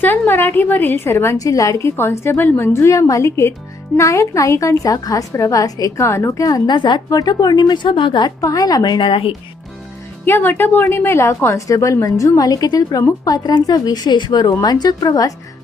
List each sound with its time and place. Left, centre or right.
0.0 s a woman's voice: left
1.4 s a woman's voice: left
2.0 s a woman's voice: left
6.0 s a woman's voice: left
6.7 s a woman's voice: left
7.1 s a woman's voice: left
8.4 s a woman's voice: left
10.2 s a woman's voice: left
13.2 s a woman's voice: left